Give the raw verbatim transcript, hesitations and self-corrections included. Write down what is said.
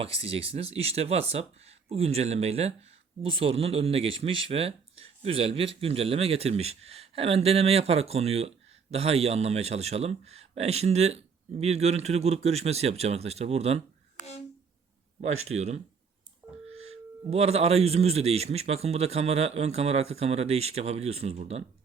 İsteyeceksiniz. İşte WhatsApp bu güncellemeyle bu sorunun önüne geçmiş ve güzel bir güncelleme getirmiş. Hemen deneme yaparak konuyu daha iyi anlamaya çalışalım. Ben şimdi bir görüntülü grup görüşmesi yapacağım arkadaşlar. Buradan başlıyorum. Bu arada arayüzümüz de değişmiş. Bakın, burada kamera, ön kamera, arka kamera değişik yapabiliyorsunuz buradan.